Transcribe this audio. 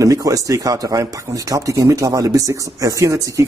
Eine Micro-SD-Karte reinpacken und ich glaube, die gehen mittlerweile bis 64 GB.